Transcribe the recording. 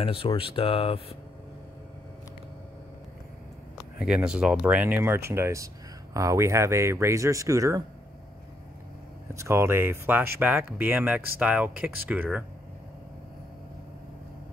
Dinosaur stuff. Again, this is all brand new merchandise. We have a Razor scooter. It's called a Flashback BMX style kick scooter.